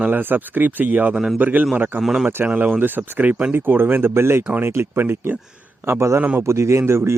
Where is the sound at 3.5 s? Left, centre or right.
Right.